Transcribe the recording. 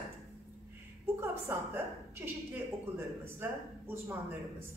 Bu kapsamda çeşitli okullarımızla, uzmanlarımızla,